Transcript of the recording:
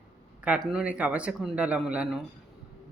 కర్ణుని కవచకుండలములను.